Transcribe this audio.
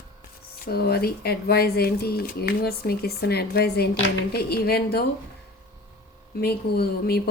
so అది advise ఏంటి, universe మీకు ఇస్తున్న అడ్వైజ్ ఏంటి అని అంటే, ఈవెన్ దో మీకు మీ